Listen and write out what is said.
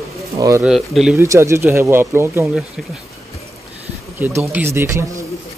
और delivery charges जो है वो आप लोगों के होंगे, ठीक है। ये दो पीस देख लें।